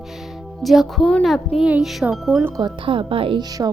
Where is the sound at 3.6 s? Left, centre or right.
Right.